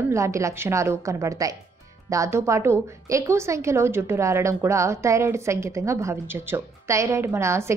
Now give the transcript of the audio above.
లాంటి లక్షణాలు కనబడతాయి. దాంతోపాటు ఎక్కువ సంఖ్యలో జుట్టు రాలడం కూడా థైరాయిడ్ సంకేతంగా భావించవచ్చు. థైరాయిడ్ మన